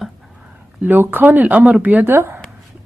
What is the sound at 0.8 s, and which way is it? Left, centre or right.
Speech, right.